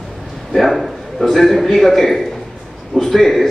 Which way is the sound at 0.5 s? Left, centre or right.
Centre.